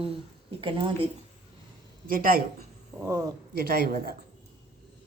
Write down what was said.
ఇక్కడనే ఉంది జటాయు. ఓ. జటాయు వధ.